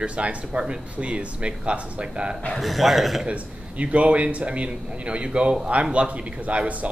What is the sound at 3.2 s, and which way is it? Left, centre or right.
A man's voice, right.